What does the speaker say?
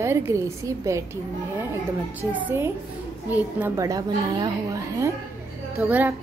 ग्रेसी बैठी हुई है एकदम अच्छे से। ये इतना बड़ा बनाया हुआ है। तो अगर आप।